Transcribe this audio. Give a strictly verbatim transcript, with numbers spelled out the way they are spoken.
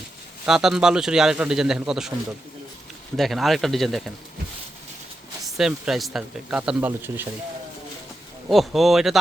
কাতান বালুচুরি আরেকটা ডিজাইন দেখেন কত সুন্দর। দেখেন আরেকটা ডিজাইন দেখেন, সেম প্রাইস থাকবে কাতান বালুচুরি শাড়ি। ওহো, এটা তো।